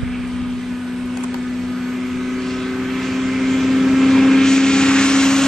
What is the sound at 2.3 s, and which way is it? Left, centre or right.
Vehicle, centre.